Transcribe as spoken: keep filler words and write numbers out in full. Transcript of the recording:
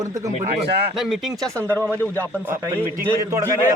अशा नाही, मिटिंगच्या संदर्भामध्ये उद्या आपण सकाळी जे- मीटिंगमध्ये तोडगा जी वेळ.